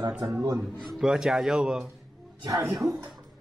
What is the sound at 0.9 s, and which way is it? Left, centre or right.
Speech, centre.